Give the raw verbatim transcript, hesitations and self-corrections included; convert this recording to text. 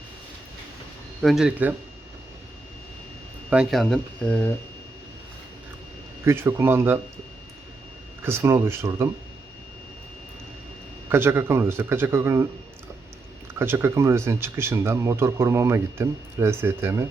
Öncelikle ben kendim e, güç ve kumanda kısmını oluşturdum. Kaçak akım rölesi, kaçak akım, kaçak akım rölesinin çıkışından motor korumama gittim. R S T M.